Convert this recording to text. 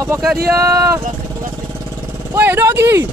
Apakah dia? Woi, doggy.